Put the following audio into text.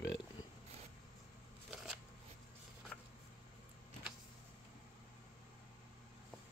It.